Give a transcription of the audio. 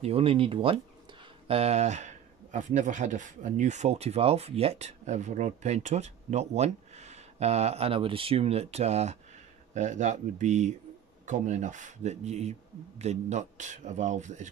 You only need one. I've never had a new faulty valve yet of a rod pentode, not one. And I would assume that that would be common enough, that they're not a valve that is